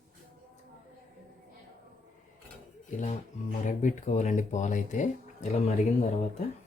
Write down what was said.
ఇలా మరగబెట్టుకోవాలండి పాలు అయితే. ఇలా మరిగిన తర్వాత.